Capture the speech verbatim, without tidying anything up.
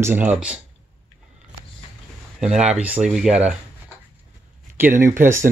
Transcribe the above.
And hubs. And then obviously we gotta get a new piston.